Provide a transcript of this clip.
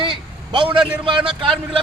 భవన నిర్మాణ కార్మికుల.